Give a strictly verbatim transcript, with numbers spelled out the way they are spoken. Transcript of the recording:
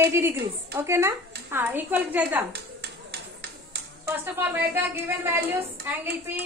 Eighty degrees. ఓకేనా? Equal చేద్దాం. First of all, write the given values. Angle P.